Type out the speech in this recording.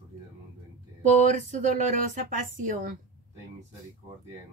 Y del mundo entero. Por su dolorosa pasión. Ten misericordia de